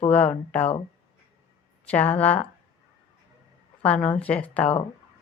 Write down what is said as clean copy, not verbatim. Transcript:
ఉంటావు, చాలా పనులు చేస్తావు.